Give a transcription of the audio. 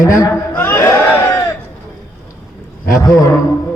না? এখন।